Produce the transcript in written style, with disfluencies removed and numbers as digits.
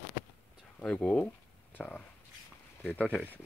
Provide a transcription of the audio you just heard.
자, 아이고, 자, 되어 있다 되어 있습니다.